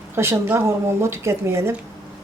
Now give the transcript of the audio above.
Kışın da hormonlu tüketmeyelim.